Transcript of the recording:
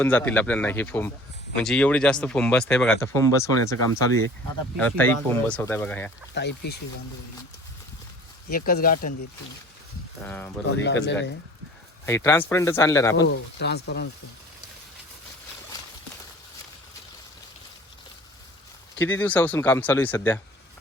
पण जातील आपल्याला हे फोम. म्हणजे एवढे जास्त फोम बसताय बघा. आता फोम बसवण्याचं काम चालू आहे. आता आता पिशवी बांधू ताई फोम बसवताय बघा ह्या. ताई पिशवी बांधू राहिली. एकच गाठण देते. हा, बरोबर, एकच गाठ. हे ट्रान्सपरंटच आणलं ना आपण? हो, ट्रान्सपरन्स. किती दिवसापासून काम चालू आहे सध्या?